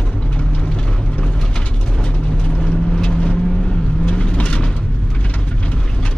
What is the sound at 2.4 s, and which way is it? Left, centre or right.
Vehicle, left.